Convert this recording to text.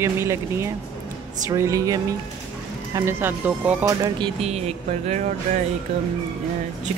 Yummy लग रही है, it's really yummy. हमने साथ दो कोक ऑर्डर की थी, एक बर्गर ऑर्डर, एक चिकन।